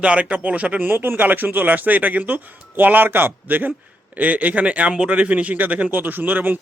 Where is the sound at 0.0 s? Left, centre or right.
Right.